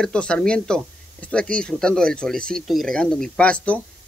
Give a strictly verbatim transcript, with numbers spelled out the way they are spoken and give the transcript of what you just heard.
Sarmiento. Estoy aquí disfrutando del solecito y regando mi pasto.